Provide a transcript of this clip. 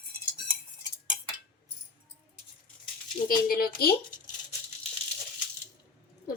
ఇంకా ఇందులోకి.